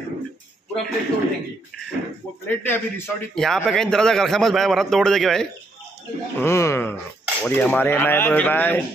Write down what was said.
पूरा प्लेट तोड़ देंगे। वो प्लेट है अभी रिसोर्ट। यहाँ पे कहीं दरवाजा रखना मत भाई, वरना तोड़ देंगे भाई। और ये हमारे महबूब भाई।